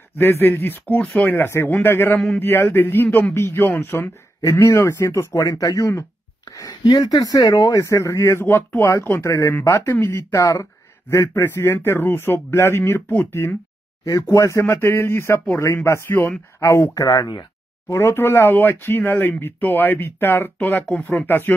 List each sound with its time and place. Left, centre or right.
0.2 s speech: left
0.8 s speech: left
4.4 s speech: left
6.7 s speech: left
10.4 s speech: left
11.4 s speech: left
14.3 s speech: left
16.1 s speech: left
16.5 s speech: left
16.9 s speech: left
17.8 s speech: left